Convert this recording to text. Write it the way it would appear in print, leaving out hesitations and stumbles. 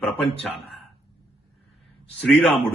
ప్రపంచాన. శ్రీరాముడు.